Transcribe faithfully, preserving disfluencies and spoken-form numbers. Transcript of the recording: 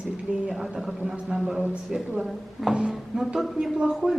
Светлее, а так как у нас, наоборот, светлое. Но тот неплохой.